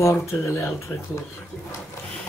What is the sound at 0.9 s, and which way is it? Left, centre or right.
Speech, left.